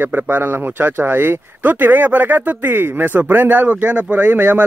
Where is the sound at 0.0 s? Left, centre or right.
Right.